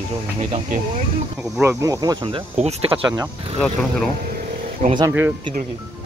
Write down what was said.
용리단길. 뭔가 본것 같은데? 고급 주택 같지 않냐? 그래서 저런 식으로 용산 비둘기.